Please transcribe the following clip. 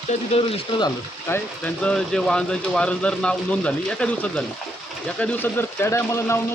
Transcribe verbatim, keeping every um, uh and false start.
त्या तिथं रजिस्टर झालं. काय त्यांचं जे वाहनाचे वारसदार नाव नोंद झाली, एका दिवसात झाली. एका दिवसात जर त्या टायमाला नाव नोंद.